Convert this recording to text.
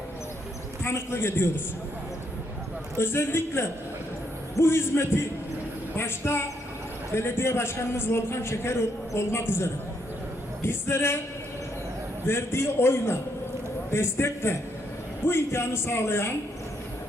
Tanıklık ediyoruz. Özellikle bu hizmeti başta belediye başkanımız Volkan Şeker olmak üzere bizlere verdiği oyla, destekle bu imkanı sağlayan